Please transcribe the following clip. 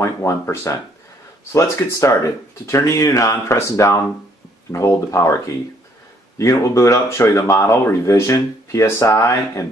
0.1%. So let's get started. To turn the unit on, press down and hold the power key. The unit will boot up, show you the model, revision, PSI, and